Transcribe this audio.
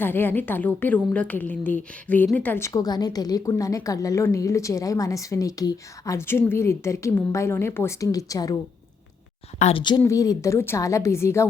సరే అని తలూపి రూమ్లోకి వెళ్ళింది. వీరిని తలుచుకోగానే తెలియకుండానే కళ్ళల్లో నీళ్లు చేరాయి మనస్వినికి. అర్జున్ వీర్ ఇద్దరికి ముంబైలోనే పోస్టింగ్ ఇచ్చారు. అర్జున్ వీర్ ఇద్దరూ చాలా బిజీగా.